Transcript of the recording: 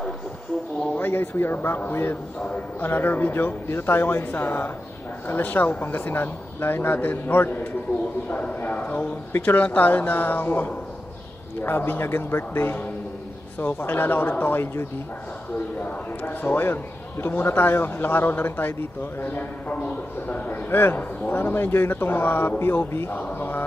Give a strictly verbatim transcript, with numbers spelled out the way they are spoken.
Okay guys, we are back with another video. Dito tayo ngayon sa Calasiao, Pangasinan. Lain natin north. So, picture lang tayo ng uh, binyagan birthday. So, kakilala ko rin to kay Judy. So, ayun. Dito muna tayo. Ilang araw na rin tayo dito. And, ayun. Sana ma-enjoy na tong mga P O V, mga